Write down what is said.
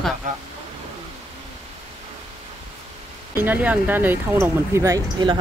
Finally आं दा नै टाउनाव मोनफैबाय।